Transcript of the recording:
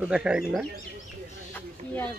দেখা এগুলা। কি আর।